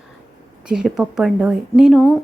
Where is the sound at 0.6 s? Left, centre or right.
Centre.